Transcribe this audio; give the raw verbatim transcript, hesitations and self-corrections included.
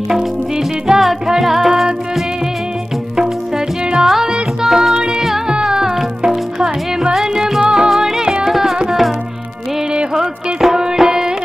दिल दा खड़ाक वे। सजना वे सोहणिया, हाय मन मोहणिया, नेड़े हो के सुन।